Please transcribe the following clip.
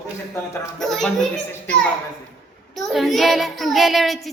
बघू शकता मित्रांनो, कसं बंदुकी सिस्टीम बघायची. गेल्या गेल्या वेळेची.